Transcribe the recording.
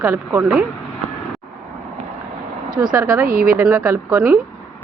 కలుపుకోండి. చూసారు కదా, ఈ విధంగా కలుపుకొని.